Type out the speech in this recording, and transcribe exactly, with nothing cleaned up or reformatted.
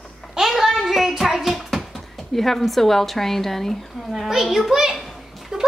And laundry detergent. You have them so well trained, Annie. I know. Wait, you put you put.